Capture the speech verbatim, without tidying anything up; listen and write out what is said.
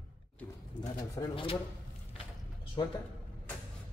Dale al freno, Álvaro. Suelta.